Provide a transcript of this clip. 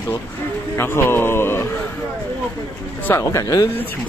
多，然后算了，我感觉挺。